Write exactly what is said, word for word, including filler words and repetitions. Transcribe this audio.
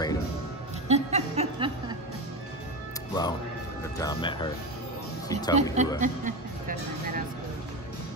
Well, if y'all met her, she told me who her. That's my middle school.